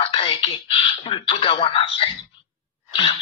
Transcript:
Matter again. We put that one aside.